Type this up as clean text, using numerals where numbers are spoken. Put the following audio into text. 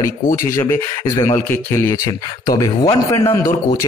Coach হিসেবে ইস্টবেঙ্গলকে খেলিয়েছেন। তবে Juan ফের্নান্দোর কোচের